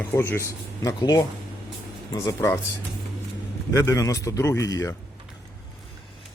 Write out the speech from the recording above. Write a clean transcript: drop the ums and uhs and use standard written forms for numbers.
Знаходжусь на КЛО на заправці, де 92 є.